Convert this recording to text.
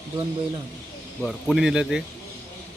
दोन बैल होते. बरं, कोणी नेलं ते?